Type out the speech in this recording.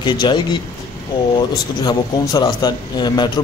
के जाएगी और उसको जो है वो कौन सा रास्ता मेट्रो।